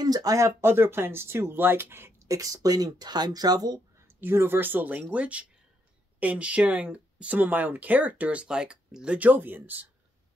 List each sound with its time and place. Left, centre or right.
0.0 s speech: right
0.5 s speech: right
2.2 s speech: right
4.2 s speech: right